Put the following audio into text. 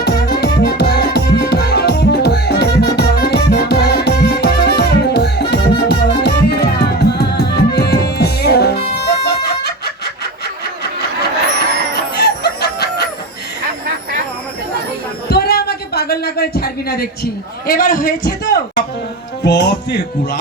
তোরা আমাকে পাগল না করে ছাড়বি না দেখছি। এবার হয়েছে তো। পথের।